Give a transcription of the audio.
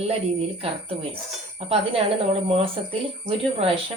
രീതിയിൽ കറുത്ത് വരും. അപ്പോൾ അതിനാണ് നമ്മൾ മാസത്തിൽ ഒരു പ്രാവശ്യം.